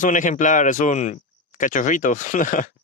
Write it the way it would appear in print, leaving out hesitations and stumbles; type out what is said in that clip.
Un ejemplar, es un cachorrito.